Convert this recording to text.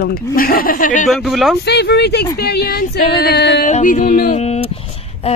It's going to be long. Favorite experience? We don't know.